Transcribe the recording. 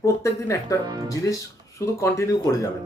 প্রত্যেকদিন একটা জিনিস শুধু কন্টিনিউ করে যাবেন।